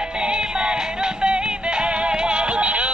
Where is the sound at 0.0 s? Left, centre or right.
Right.